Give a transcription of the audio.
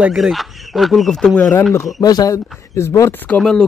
Garay oo kul kaftan weya, raan noqo. Meesha sportiska oo meel.